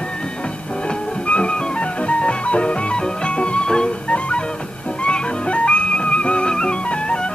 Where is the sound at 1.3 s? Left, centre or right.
Left.